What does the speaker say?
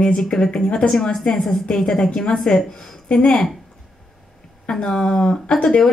ミュージックブックに私も出演させていただきます。でね、後で。